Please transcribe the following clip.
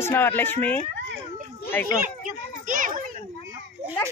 Varalakshmi అయికో.